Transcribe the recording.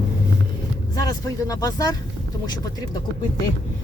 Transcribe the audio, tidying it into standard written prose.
Зараз поїду на базар, тому що потрібно купити.